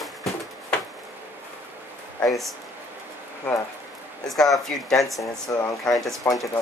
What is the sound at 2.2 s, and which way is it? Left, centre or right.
Speech, centre.